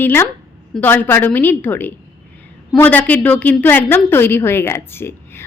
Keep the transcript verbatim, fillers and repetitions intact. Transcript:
নিলাম দশ বারো মিনিট ধরে। মোদাকের ডো কিন্তু একদম তৈরি হয়ে গেছে।